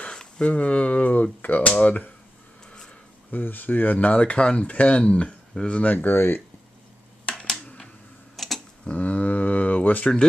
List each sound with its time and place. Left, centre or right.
0.0 s a sound: centre
0.5 s speech: left
3.3 s speech: left
4.1 s speech: left
5.9 s speech: left
8.4 s tick-tock: centre
8.8 s a sound: left